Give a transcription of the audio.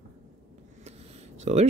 So there's